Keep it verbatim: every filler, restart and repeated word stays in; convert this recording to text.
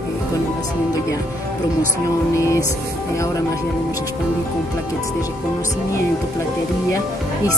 Eh, con, haciendo ya promociones, eh, ahora más ya lo hemos expandido con plaquetas de reconocimiento, platería y